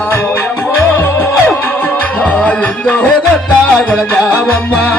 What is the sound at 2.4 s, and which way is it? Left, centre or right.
Music, centre.